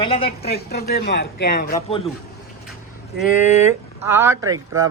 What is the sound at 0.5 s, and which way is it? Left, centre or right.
Speech, left.